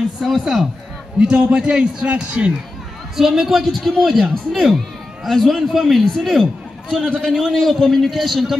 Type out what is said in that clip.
Sawa sawa, nitawapatia instruction. Si wamekuwa kitu kimoja, si ndio? As one family, si ndio? So nataka nione hiyo communication kama.